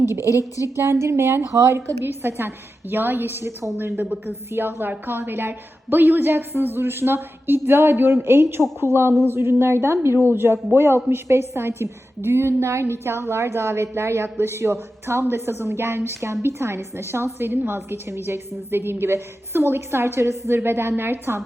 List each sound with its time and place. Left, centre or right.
0.1 s a woman's voice: right
0.3 s a woman's voice: left
0.8 s a woman's voice: right